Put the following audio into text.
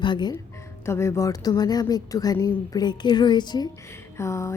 বিভাগের। তবে বর্তমানে আমি একটুখানি ব্রেকে রয়েছি।